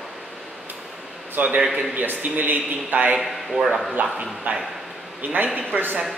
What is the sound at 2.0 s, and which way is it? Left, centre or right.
Speech, right.